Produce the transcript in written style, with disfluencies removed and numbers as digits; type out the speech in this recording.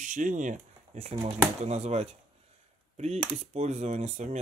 Ощущение, если можно это назвать, при использовании совместно.